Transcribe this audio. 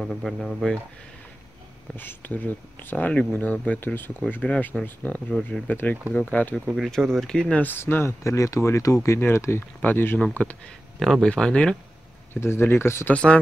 Dabar nelabai aš turiu sąlygų, nelabai turiu su kuo išgręžt, nors, na, žodžiu, bet reikia bet kokiu atveju kuo greičiau tvarkyt, nes, na, per lietų valytuvų kai nėra, tai patys žinom, kad nelabai faina yra. Kitas dalykas su ta.